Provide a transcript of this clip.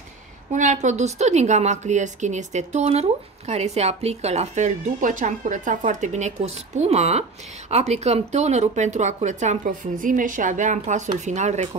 Un alt produs tot din gama Clear Skin este tonerul, care se aplică la fel după ce am curățat foarte bine cu spuma. Aplicăm tonerul pentru a curăța în profunzime și abia în pasul final.